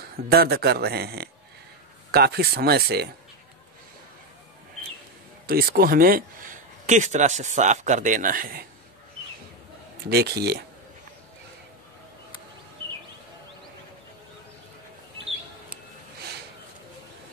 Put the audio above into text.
दर्द कर रहे हैं काफ़ी समय से। तो इसको हमें किस तरह से साफ कर देना है, देखिए।